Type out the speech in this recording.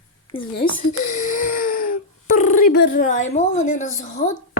Извиняюсь. Прибираємо, вони у нас готові.